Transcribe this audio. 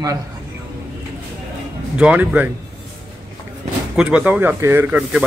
John Ibrahim, कुछ बताओगे आपके हेयर कट के बारे?